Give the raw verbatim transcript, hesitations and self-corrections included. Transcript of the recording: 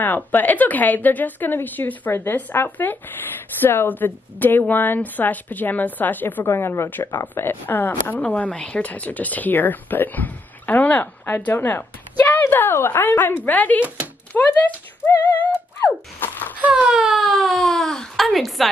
Out, but it's okay. They're just gonna be shoes for this outfit. So the day one slash pajamas slash if we're going on road trip outfit. Um, I don't know why my hair ties are just here, but I don't know. I don't know. Yay though! I'm, I'm ready for this trip! Woo! Ah, I'm excited.